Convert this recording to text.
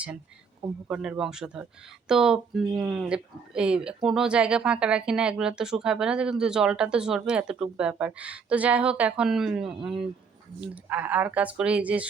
কুম্ভকর্ণের বংশধর। তো এই কোনো জায়গা ফাঁকা রাখি না, এগুলো তো শুকাবে না, কিন্তু জলটা তো ঝরবে, এতটুকু ব্যাপার। তো যাই হোক, এখন আর কাজ করে এই যে।